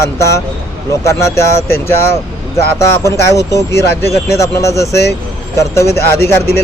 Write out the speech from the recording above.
आणता लोकांना त्यांच्या आता आपण काय होतो की राज्यघटनेत आपल्याला जसे कर्तव्य अधिकार दिलेले.